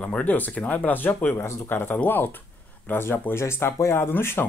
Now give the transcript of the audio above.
Pelo amor de Deus, isso aqui não é braço de apoio, o braço do cara tá no alto. O braço de apoio já está apoiado no chão.